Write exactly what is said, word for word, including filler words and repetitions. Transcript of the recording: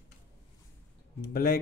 Black.